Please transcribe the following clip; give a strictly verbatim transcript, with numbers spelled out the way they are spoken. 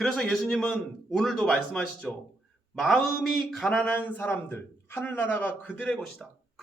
그래서 예수님은 오늘도 말씀하시죠. 마음이 가난한 사람들, 하늘나라가 그들의 것이다.